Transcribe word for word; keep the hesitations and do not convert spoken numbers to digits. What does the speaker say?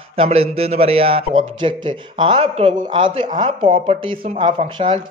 നമ്മൾ എന്ത് എന്ന് പറയുക? ഒബ്ജക്റ്റ്. ആ അത് ആ പ്രോപ്പർട്ടീസും ആ ഫങ്ഷണാലിറ്റി.